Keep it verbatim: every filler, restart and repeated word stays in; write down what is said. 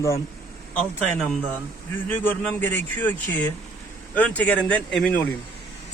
Alt aynamdan düzlüğü görmem gerekiyor ki ön tekerimden emin olayım.